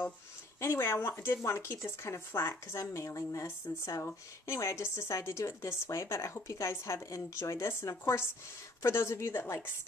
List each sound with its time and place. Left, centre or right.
0.6 s speech: left
1.2 s speech: left
3.4 s speech: left
4.5 s speech: left